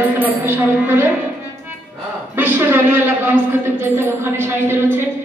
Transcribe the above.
স্মরণ করে বিশ্বের অলি আল্লাহ গাউস কুতুব যেতে ওখানে শায়িত রয়েছে।